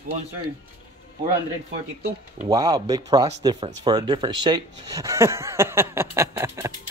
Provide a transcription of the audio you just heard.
One, sir. 442. Wow, big price difference for a different shape.